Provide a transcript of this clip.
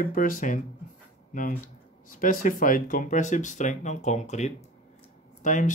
5% ng specified compressive strength ng concrete times.